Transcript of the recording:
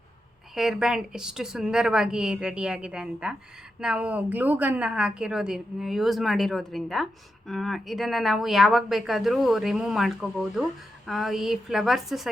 Hair band ಎಷ್ಟು ಸುಂದರವಾಗಿ ರೆಡಿಯಾಗಿದೆ ಅಂತ. ನಾವು ಗ್ಲೂಗನ್ನು ಯೂಸ್ ಮಾಡಿರೋದ್ರಿಂದ ಇದನ್ನು ನಾವು ಯಾವಾಗ ಬೇಕಾದರೂ ರಿಮೂವ್ ಮಾಡ್ಕೋಬೋದು. ಈ ಫ್ಲವರ್ಸ್.